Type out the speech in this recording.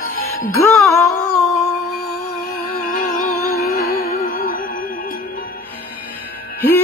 Gone.